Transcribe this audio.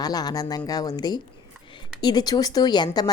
చాలా ఆనందంగా ఉంది. ఇది చూస్తూ ఎంత.